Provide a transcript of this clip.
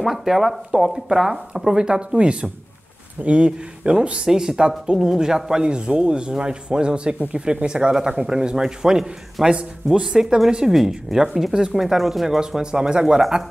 Uma tela top para aproveitar tudo isso. E eu não sei se todo mundo já atualizou os smartphones, eu não sei com que frequência a galera tá comprando o smartphone, mas você que tá vendo esse vídeo, já pedi pra vocês comentarem outro negócio antes lá, mas agora a